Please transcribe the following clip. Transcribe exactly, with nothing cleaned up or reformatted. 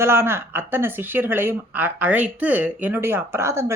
முதலான அத்தனை சிஷ்யர்களையும் அழைத்து என்னுடைய அபராதங்கள்.